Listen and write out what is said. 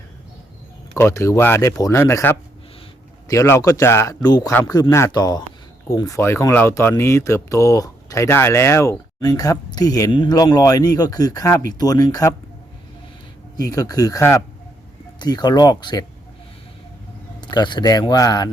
ก็ถือว่าได้ผลแล้วนะครับ เดี๋ยวเราก็จะดูความคืบหน้าต่อ กุ้งฝอยของเราตอนนี้เติบโตใช้ได้แล้วหนึ่งครับที่เห็นร่องรอยนี่ก็คือคราบอีกตัวหนึ่งครับ นี่ก็คือคราบ ที่เขาลอกเสร็จ ก็แสดงว่า